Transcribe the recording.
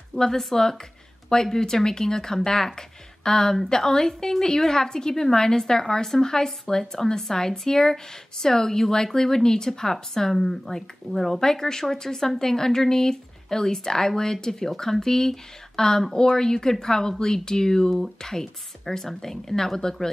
Love this look. White boots are making a comeback. The only thing that you would have to keep in mind is there are some high slits on the sides here, so you likely would need to pop some like little biker shorts or something underneath. At least I would, to feel comfy. Or you could probably do tights or something, and that would look really